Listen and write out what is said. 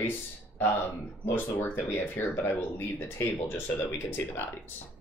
Most of the work that we have here, but I will leave the table just so that we can see the values.